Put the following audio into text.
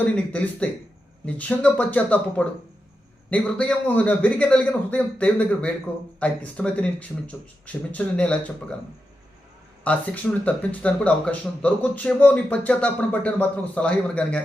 నీకు తెలిస్తే నిజంగా పశ్చాత్తాపపడు. నీ హృదయం విరిగి నలిగిన హృదయం దేవుని దగ్గర వేడుకో. ఆయనకి ఇష్టమైతే నేను క్షమించవచ్చు. క్షమించడం నేను ఎలా చెప్పగలను? ఆ శిక్ష నుండి తప్పించడానికి కూడా అవకాశం దొరకొచ్చేమో నీ పశ్చాత్తాపన పట్టని మాత్రం ఒక సలహా ఇవ్వను. కానీ.